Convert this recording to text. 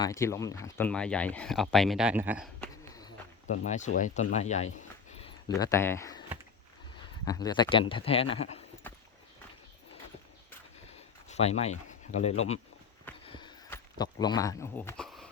ไม้ที่ล้มนะฮะต้นไม้ใหญ่เอาไปไม่ได้นะฮะ ต้นไม้สวยต้นไม้ใหญ่ เหลือแต่แก่นแท้ๆนะฮะ ไฟไหม้ก็เลยล้ม ตกลงมาโอ้โห